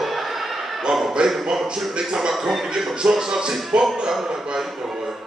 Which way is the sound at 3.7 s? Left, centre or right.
Right.